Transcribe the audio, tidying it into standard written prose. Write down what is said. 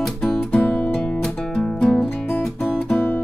(no speech)